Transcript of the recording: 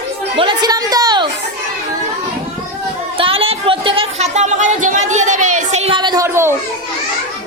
বলেছিলাম তো। তাহলে প্রত্যেকের খাতা আমার কাছে জমা দিয়ে দেবে, সেইভাবে ধরবো।